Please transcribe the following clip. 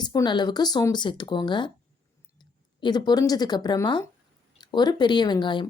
Spoon அளவுக்கு சோம்பு சேர்த்துக்கோங்க. இது பொரிஞ்சதுக்கப்புறமா ஒரு பெரிய வெங்காயம்.